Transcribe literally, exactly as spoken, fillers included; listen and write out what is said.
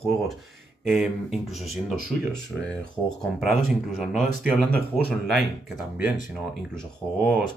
Juegos, eh, incluso siendo suyos, eh, juegos comprados, incluso no estoy hablando de juegos online, que también, sino incluso juegos.